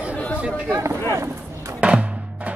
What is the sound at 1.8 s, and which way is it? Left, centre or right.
Music, right.